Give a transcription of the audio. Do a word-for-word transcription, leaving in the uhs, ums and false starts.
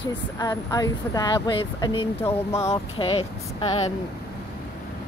Is um, over there with an indoor market um,